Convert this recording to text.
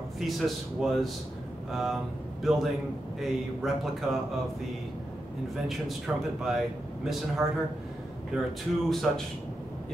Thesis was building a replica of the Inventions trumpet by Missenharter. There are two such